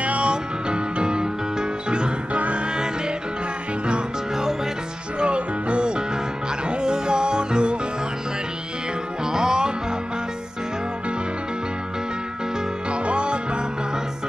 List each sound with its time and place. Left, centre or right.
0.0 s music: right
0.3 s music: right
2.3 s music: right
5.2 s music: right
9.2 s music: right
12.9 s music: right